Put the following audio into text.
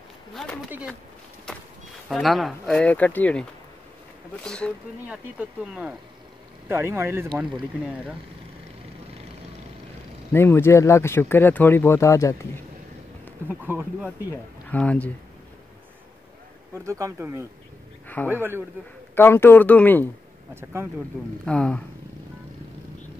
ना, ना, ए कटी होनी। अगर तुमको उर्दू नहीं आती तो तुम ढाड़ी माड़ी आली जबान बोली क्यों नहीं यार? नहीं, मुझे अल्लाह का शुक्र है, थोड़ी बहुत आ जाती है। तुमको उर्दू आती है? हाँ जी। Urdu come to me. हाँ। वही वाली Urdu? Come to Urdu me. अच्छा, come to Urdu me. हाँ।